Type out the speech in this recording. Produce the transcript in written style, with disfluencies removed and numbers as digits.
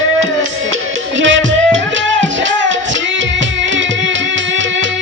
জলে।